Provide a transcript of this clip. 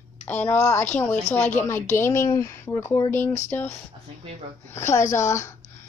And I can't wait till I get my gaming recording stuff. I think we broke the Because,